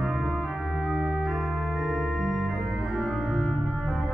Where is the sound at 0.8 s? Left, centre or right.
Centre.